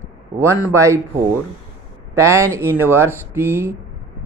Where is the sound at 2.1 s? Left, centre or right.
Centre.